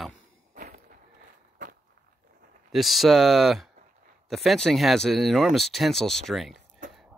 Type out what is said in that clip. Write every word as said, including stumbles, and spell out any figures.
This, uh, the fencing has an enormous tensile strength.